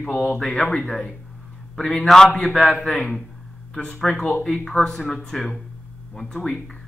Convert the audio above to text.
All day, every day. But it may not be a bad thing to sprinkle a person or two once a week.